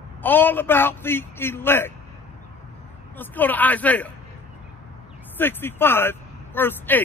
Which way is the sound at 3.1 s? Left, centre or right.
Centre.